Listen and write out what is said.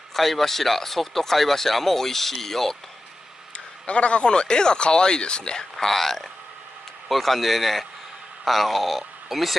貝柱、ソフト貝柱も美味しいよと。なかなかこの絵が可愛いですね。はい。こういう感じでね、お店。